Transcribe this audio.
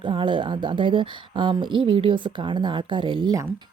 ആൾ, അതായത് ഈ വീഡിയോസ് കാണുന്ന ആൾക്കാരെല്ലാം.